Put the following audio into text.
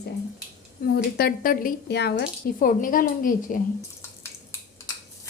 आहे. मोहरी तडतडली, यावर ही फोडणी घालून घ्यायची आहे.